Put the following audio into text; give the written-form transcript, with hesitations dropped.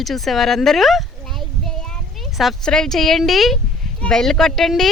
చూసేవారందరూ subscribe చేయండి, bell కొట్టండి.